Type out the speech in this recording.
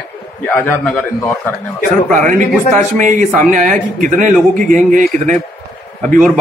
ये आजाद नगर इंदौर का रहने वाला। सर, प्रारंभिक पूछताछ में ये सामने आया कि कितने लोगों की गैंग है, कितने अभी और।